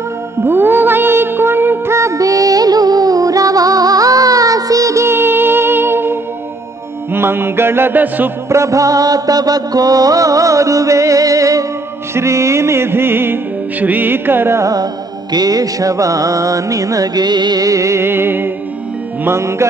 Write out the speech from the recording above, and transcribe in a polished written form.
ಭೂವೈಕುಂಠ ಬೇಲೂರವಾಸಿಗೆ. ಮಂಗಳದ ಸುಪ್ರಭಾತವ ಕೋರುವೆ ಶ್ರೀನಿಧಿ ಶ್ರೀಕರ ಕೇಶವ ನಿನಗೆ. ಮಂಗಳ.